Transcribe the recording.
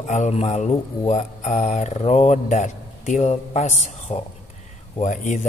Al malu wa arodatil fasho wa idza.